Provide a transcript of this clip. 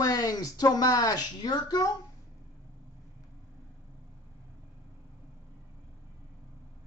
Wings, Tomas Jurco.